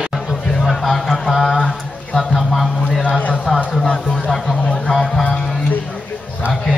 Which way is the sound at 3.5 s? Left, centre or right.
Left.